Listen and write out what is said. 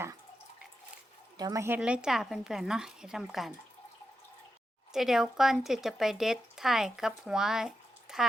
เดี๋ยวมาเฮ็ดเลยจ้าเพื่อนๆเนาะเฮ็ดนำกัน แต่เดี๋ยวก่อนที่จะไปเด็ดท้ายกับหัว ท้